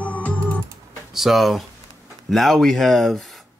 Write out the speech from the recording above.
So now we have